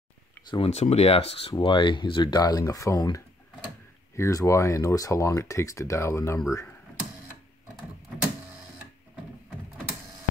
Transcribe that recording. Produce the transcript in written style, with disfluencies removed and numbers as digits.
So when somebody asks why is there dialing a phone, here's why, and notice how long it takes to dial the number.